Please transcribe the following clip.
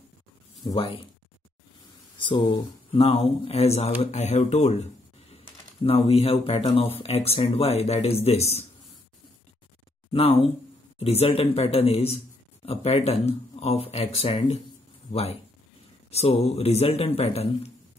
Y. So now, as I have told, now we have pattern of X and Y, that is this. Now resultant pattern is a pattern of X and Y. So resultant pattern